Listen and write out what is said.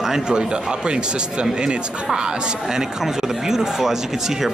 Android operating system in its class, and it comes with a beautiful, as you can see here,